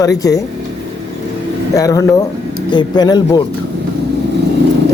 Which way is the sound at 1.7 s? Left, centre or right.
Centre.